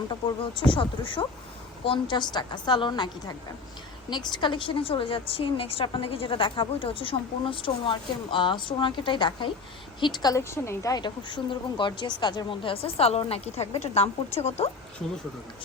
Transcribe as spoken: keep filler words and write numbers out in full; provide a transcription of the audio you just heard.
দামটা পড়বে হচ্ছে সতেরোশো পঞ্চাশ টাকা, সালোয়ার নাকি থাকবে। নেক্সট কালেকশনে চলে যাচ্ছি। নেক্সট আপনাদেরকে যেটা দেখাবো, এটা হচ্ছে সম্পূর্ণ স্টোন ওয়ার্কের, স্টোন ওয়ার্কেরটাই দেখাই। হিট কালেকশন এটা। এটা খুব সুন্দর এবং গর্জিয়াস কাজের মধ্যে আছে। সালোয়ার নাকি থাকবে। এটার দাম পড়ছে কত? ষোলোশো টাকা।